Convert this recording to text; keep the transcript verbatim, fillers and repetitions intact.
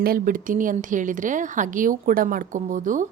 ಎಣ್ಣೆಲಿ ಬಿಡ್ತೀನಿ ಅಂತ ಹೇಳಿದರೆ ಹಾಗೆಯೂ ಕೂಡ ಮಾಡ್ಕೊಬೋದು.